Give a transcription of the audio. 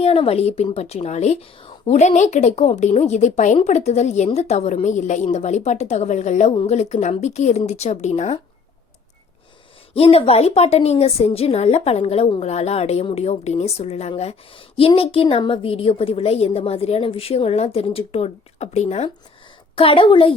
வழியை பின்பற்றினாலே உடனே கிடைக்கும் அப்படின்னு இதை பயன்படுத்துதல் எந்த தவறுமே இல்லை. இந்த வழிபாட்டு தகவல்களில் உங்களுக்கு நம்பிக்கை இருந்துச்சு அப்படின்னா இந்த வழிபாட்டை நீங்கள் செஞ்சு நல்ல பலன்களை உங்களால் அடைய முடியும் அப்படின்னு சொல்லலாங்க. இன்னைக்கு நம்ம வீடியோ பதிவில் எந்த மாதிரியான விஷயங்கள்லாம் தெரிஞ்சுக்கிட்டோம் அப்படின்னா, கடவுளை